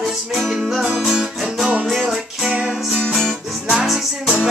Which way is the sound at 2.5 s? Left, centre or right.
Centre.